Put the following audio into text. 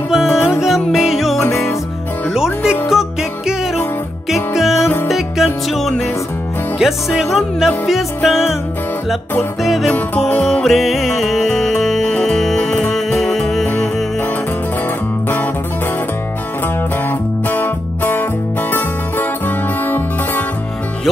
Valgan millones, lo único que quiero que cante canciones, que aseguro una fiesta la puerta de un pobre.